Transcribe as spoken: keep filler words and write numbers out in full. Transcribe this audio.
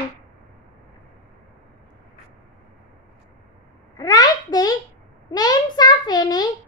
Write the names of any.